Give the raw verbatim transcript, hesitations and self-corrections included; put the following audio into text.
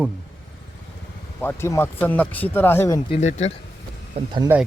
पाठीमागचं नक्षी तर आहे व्हेंटिलेटेड, पण थंड आहे.